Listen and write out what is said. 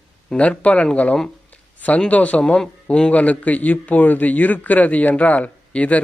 நற்பலன்களும் சந்தோஷமும் உங்களுக்கு இப்பொழுது இருக்கிறது என்றால்.